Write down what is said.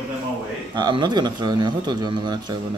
Them away. I'm not gonna throw any. Who told you I'm gonna throw them?